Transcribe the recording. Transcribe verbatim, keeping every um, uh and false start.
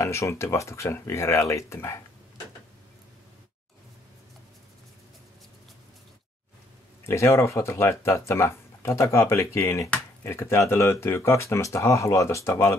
Shunttivastuksen vihreään liittimeen. Eli seuraavaksi voitaisiin laittaa tämä datakaapeli kiinni. Eli täältä löytyy kaksi tämmöistä hahloa tuosta.